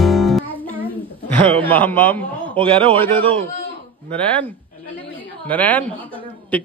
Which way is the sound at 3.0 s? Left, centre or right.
Centre.